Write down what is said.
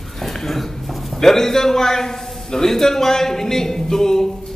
The reason why we need to